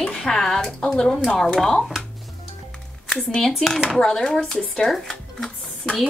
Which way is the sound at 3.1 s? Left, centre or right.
Centre.